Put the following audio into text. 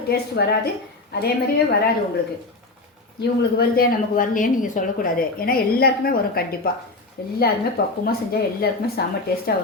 Taste வராது, அதே மாதிரியே வராது உங்களுக்கு. இவங்களுக்கு வருதே நமக்கு வரலையேன்னு நீங்கள் சொல்லக்கூடாது. ஏன்னா எல்லாருக்குமே வரும் கண்டிப்பாக. எல்லாருமே பக்குவமாக செஞ்சால் எல்லாருக்குமே செம்ம டேஸ்ட்டாக வரும்.